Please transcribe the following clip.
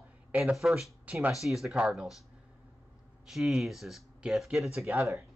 And the first team I see is the Cardinals. Jesus, Giff, get it together.